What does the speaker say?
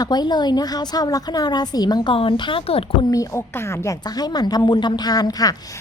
ากไว้เลยนะคะ ชาวลัคนาราศีมังกร ถ้าเกิดคุณมีโอกาสอยากจะให้หมั่นทำบุญทำทานค่ะ